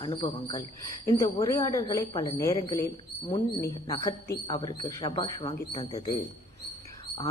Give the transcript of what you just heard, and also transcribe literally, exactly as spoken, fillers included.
அனுபவங்கள் இந்த உரையாடல்களை பல நேரங்களில் முன் நகர்த்தி அவருக்கு சபாஷ் வாங்கித் தந்தது.